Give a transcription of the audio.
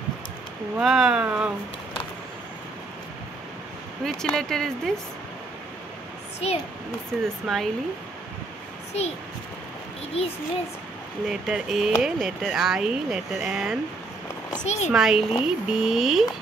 Wow. Which letter is this? C. This is a smiley. C. It is Miss. Letter A, letter I, letter N. C. Smiley. B.